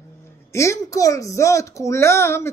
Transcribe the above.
עם כל זאת, כולם.